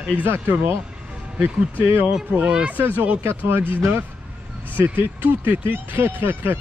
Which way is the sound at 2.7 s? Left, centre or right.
Right.